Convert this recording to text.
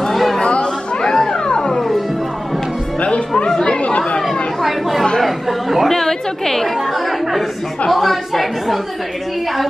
That looks pretty blue in the background. No, it's okay. Hold on, technical difficulty. I